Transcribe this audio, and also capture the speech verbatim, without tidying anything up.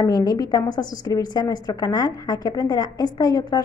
También le invitamos a suscribirse a nuestro canal. Aquí aprenderá esta y otras.